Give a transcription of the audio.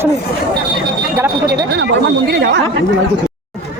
যারা পুজো দেবে। বড়মার মন্দিরে যাওয়া।